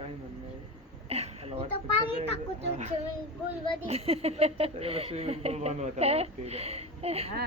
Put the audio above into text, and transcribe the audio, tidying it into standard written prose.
काय म्हणणं आहे? त्याला वाटतं इथं पाणी टाकू स्विमिंग पूल मध्ये. सगळं स्विमिंग पूल बनवा त्याला वाटतं इथं. हा.